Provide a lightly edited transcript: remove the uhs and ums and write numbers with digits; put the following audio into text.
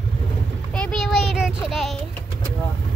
Maybe later today. Yeah.